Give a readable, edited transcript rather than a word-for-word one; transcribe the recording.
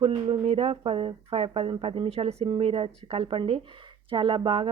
Full మీద 10 నిమిషాలు SIM మీద కలపండి. చాలా బాగా.